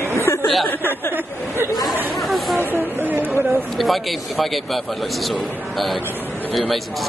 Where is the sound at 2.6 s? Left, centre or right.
Right.